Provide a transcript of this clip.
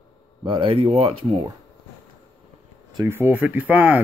About 80 watts more. Two 455.